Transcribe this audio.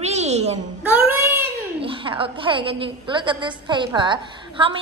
Green. Green. Yeah, okay, can you look at this paper? How many